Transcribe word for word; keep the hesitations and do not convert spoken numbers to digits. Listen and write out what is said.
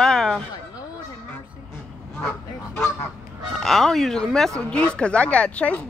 Wow. Like, Lord have mercy. I don't usually mess with geese because I got chased.